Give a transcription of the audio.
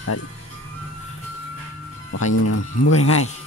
Đấy. Bảo hành 10 ngày.